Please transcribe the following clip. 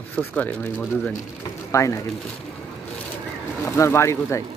আফসোস করে ওই মধু জানি পায় না কিন্তু। আপনার বাড়ি কোথায়?